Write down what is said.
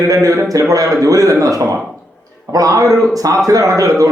നേരിടേണ്ടി വരും. ചിലപ്പോൾ അയാളുടെ ജോലി തന്നെ നഷ്ടമാകും. അപ്പോൾ ആ ഒരു സാധ്യത കണക്കിലെടുത്തുകൊണ്ട്.